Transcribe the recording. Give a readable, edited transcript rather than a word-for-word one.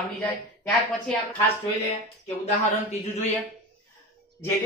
આવડી જાય. ત્યાર પછી આપણે ખાસ જોઈ લે કે ઉદાહરણ ત્રીજું જોઈએ. જે.